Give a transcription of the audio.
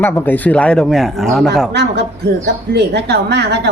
นำมันก็ซื้อหลายดอกแม่ เอานะครับ นำกับถือกับเลขเขาเจ้ามาเขาเจ้า